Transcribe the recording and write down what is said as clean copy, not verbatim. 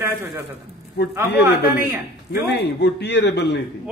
Attach हो जाता था। वो अब वो आता नहीं है। नहीं, वो टीयरेबल नहीं थी।